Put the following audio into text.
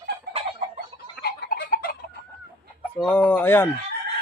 So, ayan.